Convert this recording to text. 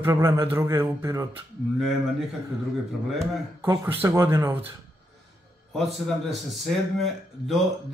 Probleme druge u Pirotu? Nema nikakve druge probleme. Koliko ste godina ovde? Od 77. do